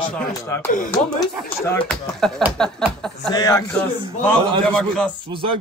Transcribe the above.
Stark, stark. Stark. Sehr krass. Wow, der war krass. Ich muss sagen,